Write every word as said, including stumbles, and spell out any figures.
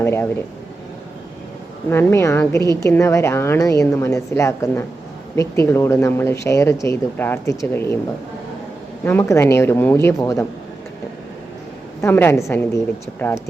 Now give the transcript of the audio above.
അവർ നന്മ ആഗ്രഹിക്കുന്നവരാണ് എന്ന് മനസ്സിലാക്കുന്ന വ്യക്തികളോട് നമ്മൾ ഷെയർ ചെയ്ത് പ്രാർത്ഥിച്ചു കഴിയുമ്പോൾ നമുക്ക് തന്നെ ഒരു മൂല്യബോധം കിട്ടും. തമ്പുരാന്റെ സന്നിധിയിൽ വെച്ച് പ്രാർത്ഥിക്കും.